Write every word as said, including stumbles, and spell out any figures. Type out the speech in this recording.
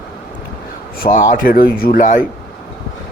আঠেরোই জুলাই।